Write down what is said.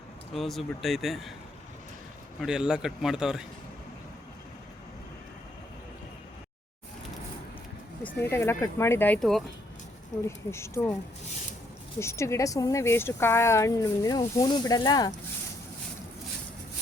Rose ಬಿಟ್ಟೈತೆ ನೋಡಿ, ಎಲ್ಲ cut ಮಾಡ್ತಾವ್ರೆ. ಇಷ್ಟು ನೀಟಾಗೆಲ್ಲ ಕಟ್ ಮಾಡಿದ್ದಾಯಿತು ನೋಡಿ. ಎಷ್ಟು ಎಷ್ಟು ಗಿಡ ಸುಮ್ಮನೆ ವೇಸ್ಟು. ಹಣ್ಣು ಹೂನು ಬಿಡಲ್ಲ.